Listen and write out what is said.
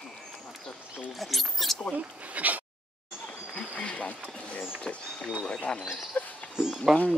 បានចិត្តយូរហើយបានហើយ។ បាន។